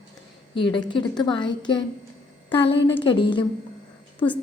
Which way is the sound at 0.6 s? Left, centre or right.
Centre.